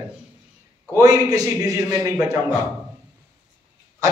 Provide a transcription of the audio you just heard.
कोई भी किसी डिजीज में नहीं बचाऊंगा।